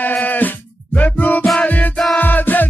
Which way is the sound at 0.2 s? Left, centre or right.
Left.